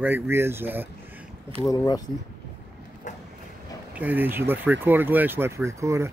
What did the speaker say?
Right rear's a little rusty. Okay, there's your left rear quarter glass, left rear quarter.